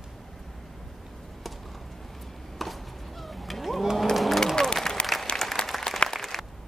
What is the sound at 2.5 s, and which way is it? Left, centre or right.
Chop, centre.